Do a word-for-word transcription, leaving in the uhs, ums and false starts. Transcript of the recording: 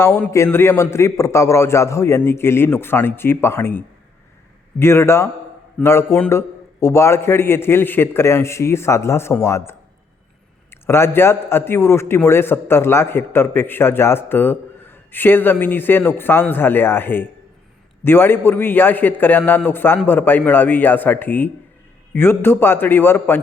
जाऊन केंद्रीय मंत्री प्रतापराव जाधव यांनी केली नुकसानीची पाहणी. गिरडा, नळकुंड, उबाळखेड येथील शेतकऱ्यांशी साधला संवाद. राज्यात अतिवृष्टीमुळे सत्तर लाख हेक्टरपेक्षा जास्त शेतजमिनीचे नुकसान झाले आहे. दिवाळीपूर्वी या शेतकऱ्यांना नुकसान भरपाई मिळावी यासाठी युद्धपातळीवर.